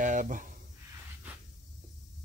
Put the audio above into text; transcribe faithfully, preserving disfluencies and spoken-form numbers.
Grab.